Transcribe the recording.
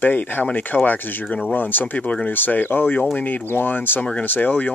Debate how many coaxes you're going to run. Some people are going to say, oh, you only need one. Some are going to say, oh, you